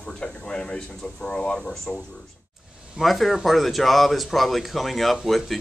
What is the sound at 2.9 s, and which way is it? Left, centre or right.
Speech, centre.